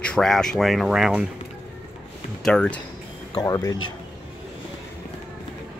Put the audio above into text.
Trash laying around, dirt, garbage.